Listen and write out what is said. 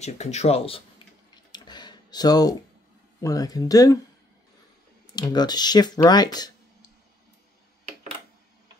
Of controls. So what I can do, I can go to shift right.